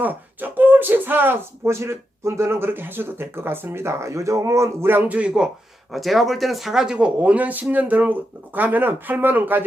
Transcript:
조금씩 사 보실 분들은 그렇게 하셔도 될 것 같습니다. 요 종목은 우량주이고 제가 볼 때는 사가지고 5년 10년 들고 가면은 8만원까지.